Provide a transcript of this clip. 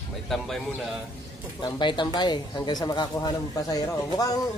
May tambay muna. Tambay-tambay hanggang sa makakuha ng pasahero. Mukhang